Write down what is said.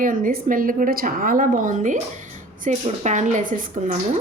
ఉంది, స్మెల్ కూడా చాలా బాగుంది. సో ఇప్పుడు ప్యాన్లో వేసేసుకుందాము.